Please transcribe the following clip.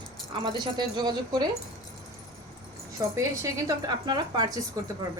আমাদের সাথে যোগাযোগ করে শপে এসে কিন্তু আপনারা পারচেস করতে পারবেন।